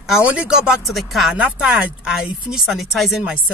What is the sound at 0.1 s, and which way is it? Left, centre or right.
Speech, centre.